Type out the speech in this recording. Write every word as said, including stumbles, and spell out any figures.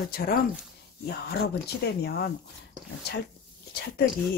처럼 여러 번 치대면 찰, 찰떡이.